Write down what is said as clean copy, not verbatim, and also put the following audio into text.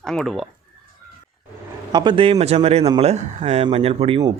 അങ്ങോട്ട് പോവാം. അപ്പോൾ ദേ മച്ചാന്മാരെ, നമ്മൾ മഞ്ഞൾപ്പൊടിയും.